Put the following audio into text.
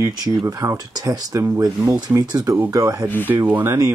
YouTube of how to test them with multimeters, but we'll go ahead and do one anyway.